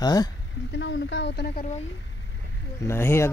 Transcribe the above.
हैं? जितना उनका उतना करवाइए। नहीं।